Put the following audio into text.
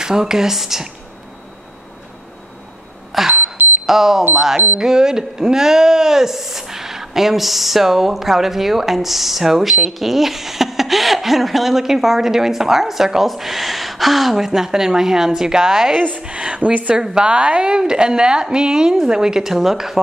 Focused. Oh my goodness. I am so proud of you and so shaky and really looking forward to doing some arm circles with nothing in my hands, you guys. We survived, and that means that we get to look forward.